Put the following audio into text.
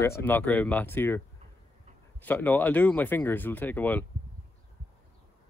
I'm not great with maths either. So no, I'll do it with my fingers, it'll take a while.